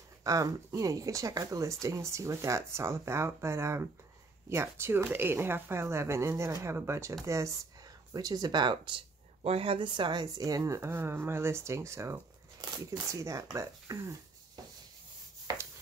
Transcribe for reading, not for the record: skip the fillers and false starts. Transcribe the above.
You know, you can check out the listing and see what that's all about. But yeah, two of the 8.5 by 11, and then I have a bunch of this, which is about, well, I have the size in my listing, so you can see that. But